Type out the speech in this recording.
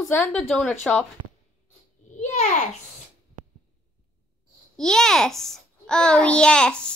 And the donut shop. Yes. Yes. Oh, yes.